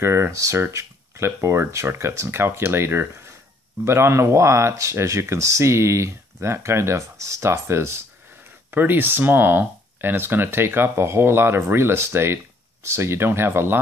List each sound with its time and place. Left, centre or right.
0.0 s speech: right